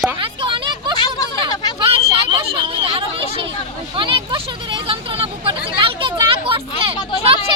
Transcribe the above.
আজকে অনেক বছর ধরে, 5-6 বছর ধরে, আরো বেশি, অনেক বছর ধরে এই যন্ত্রণা ভোগ করতেছে। কালকে যা করছে সব।